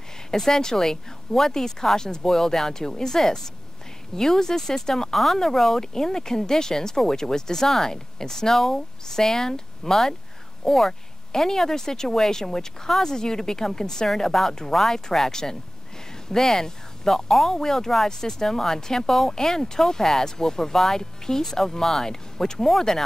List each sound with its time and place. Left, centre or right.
0.3 s speech: centre